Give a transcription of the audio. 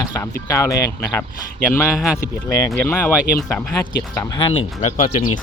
39 แรงนะครับ ยันมา51 แรง ยันมา YM 357 351 แล้วก็จะมี